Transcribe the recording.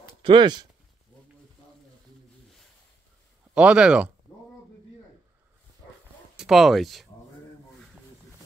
Čuješ? Odedo. Spao već.